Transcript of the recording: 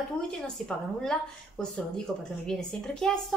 Gratuiti, non si paga nulla, questo lo dico perché mi viene sempre chiesto.